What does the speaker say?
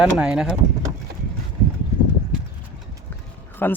ด้านในนะครับ คอน